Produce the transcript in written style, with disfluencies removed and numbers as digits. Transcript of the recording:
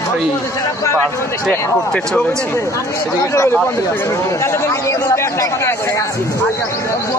এই পার্ক ত্যাগ করতে চলেছি। এদিকে একটা হাতি আছে।